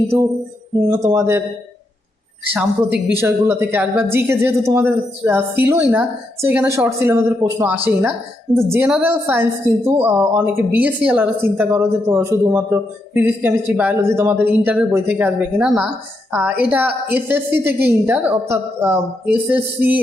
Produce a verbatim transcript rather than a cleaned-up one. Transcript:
কিন্তু উম, তোমাদের সাম্প্রতিক বিষয়গুলো থেকে আসবে। জিকে যেহেতু তোমাদের আহ, ছিলই না, সেখানে শর্ট সিলেবাসের প্রশ্ন আসেই না। কিন্তু জেনারেল সায়েন্স কিন্তু আহ, অনেকে বিএসসি এলারা চিন্তা করো যে তো শুধুমাত্র physics, chemistry, biology তোমাদের ইন্টারের বই থেকে আসবে কিনা, না। আহ, এটা এসএসসি থেকে ইন্টার, অর্থাৎ এসএসসি।